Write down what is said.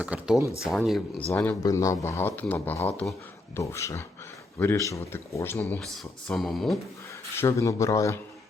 Картон зайняв би набагато-набагато довше. Вирішувати кожному самому, що він обирає.